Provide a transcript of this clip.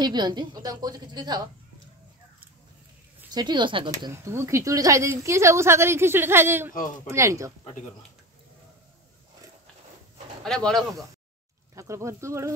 ପିଅନ୍ତି। ମୁଁ ତାଙ୍କୁ କହୁଛି ଖିଚୁଡ଼ି ଖାଅ, ସେଠି ଓଷା କରୁଛନ୍ତି। ତୁ ଖିଚୁଡ଼ି ଖାଇଦେଇ କିଏ ସବୁ ଓଷା କରିକି ଖିଚୁଡ଼ି ଖାଇଦେଇ ଜାଣିଛ? ପାଟି କରନା। ଏଟା ବଡ଼ ଭୋଗ ଠାକୁର ପାଖରେ, ତୁ ବଡ଼।